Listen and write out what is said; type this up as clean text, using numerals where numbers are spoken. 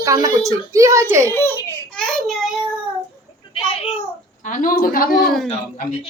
কান্না করছে, কি হয়েছে? আনো খাবো। আমি।